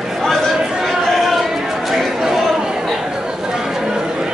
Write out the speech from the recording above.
All right, let's bring it down. Bring it down.